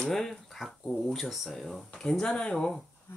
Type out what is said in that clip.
갖고 오셨어요. 괜찮아요.